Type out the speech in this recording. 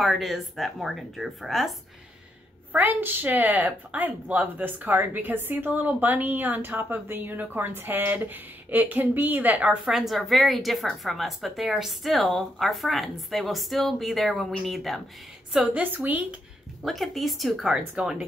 Card is that Morgyn drew for us. Friendship. I love this card because see the little bunny on top of the unicorn's head? It can be that our friends are very different from us, but they are still our friends. They will still be there when we need them. So this week, look at these two cards going